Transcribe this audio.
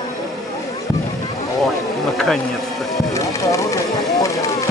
О, наконец-то.